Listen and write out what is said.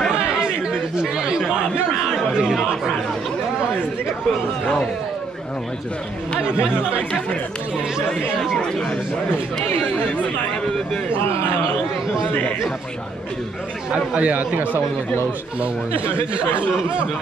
I don't like this game. Yeah, I think I saw one of those low ones.